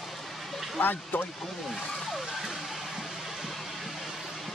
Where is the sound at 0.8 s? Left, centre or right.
Left.